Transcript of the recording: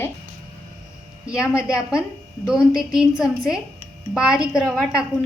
यामध्ये आपण 2 ते 3 चमचे बारीक रवा टाकून.